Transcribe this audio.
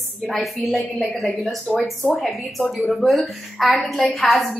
You know, I feel like in like a regular store. It's so heavy, it's so durable, and it like has